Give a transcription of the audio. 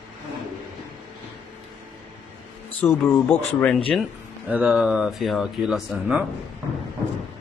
Subaru boxer engine، هذا فيها culasse هنا.